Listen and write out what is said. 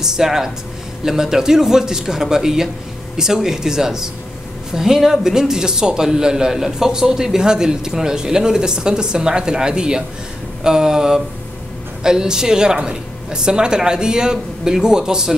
الساعات، لما تعطي له voltage كهربائية يسوي اهتزاز. فهنا بننتج الصوت الفوق صوتي بهذه التكنولوجيا، لأنه إذا استخدمت السماعات العادية الشيء غير عملي. السماعات العادية بالقوة توصل.